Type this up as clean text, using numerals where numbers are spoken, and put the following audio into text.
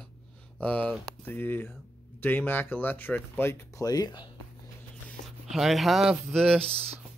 The Daymak electric bike plate. I have this.